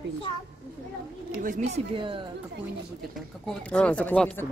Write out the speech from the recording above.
И возьми себе какую-нибудь это, какого-то цвета. Закладку.